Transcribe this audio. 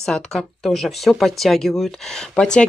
Насадка тоже все подтягивают.